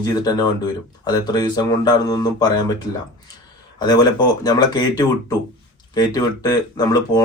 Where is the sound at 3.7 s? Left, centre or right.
Centre.